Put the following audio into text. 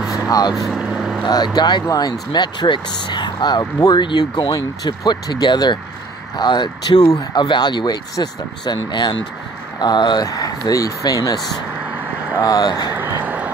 Of guidelines, metrics were you going to put together to evaluate systems? And the famous